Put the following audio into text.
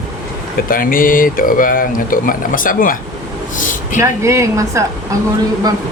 Petang ni Tok Abang dengan Tok Mak nak masak apa, Mah? Daging masak goreng.